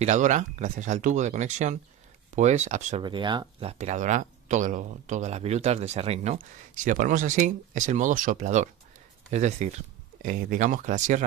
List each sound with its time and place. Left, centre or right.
0.0 s speech: right